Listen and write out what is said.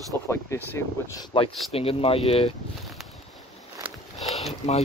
Stuff like this here, which like stinging my